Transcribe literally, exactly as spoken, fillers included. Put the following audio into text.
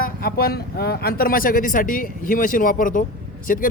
आपण अ, आंतरमशागतीसाठी ही मशीन वापरतो. शेतकरी.